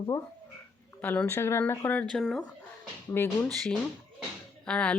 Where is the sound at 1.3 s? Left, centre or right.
Left.